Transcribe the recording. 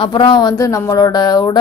அப்புறம் வந்து நம்மளோட உடல்.